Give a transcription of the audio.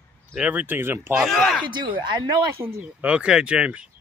Everything's impossible. I know I can do it. I know I can do it. Okay, James.